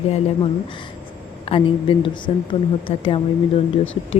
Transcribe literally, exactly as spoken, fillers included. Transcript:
आल्या म्हणून आणि बेंदूर सण पण होता, त्यामुळे मी दोन दिवस सुट्टी.